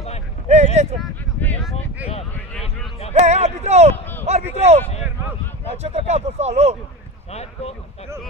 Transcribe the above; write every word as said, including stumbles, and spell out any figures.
Eh, dietro! Eh, arbitro! Arbitro! Al centrocampo il fallo!